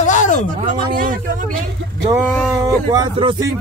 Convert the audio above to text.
Vamos bien, vamos bien. 2, 4, 5.